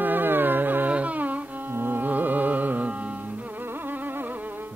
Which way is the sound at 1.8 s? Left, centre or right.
Right.